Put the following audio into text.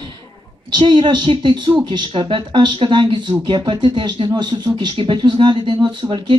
Čia yra šiaip tai dzūkiška, bet aš kadangi dzūkė pati, tai aš dainuosiu dzūkiškai, bet jūs galite dainuot suvalkietiškai.